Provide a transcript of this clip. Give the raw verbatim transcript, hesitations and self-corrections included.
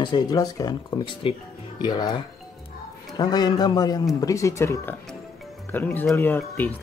Saya jelaskan, comic strip ialah rangkaian gambar yang berisi cerita. Kalian bisa lihat di.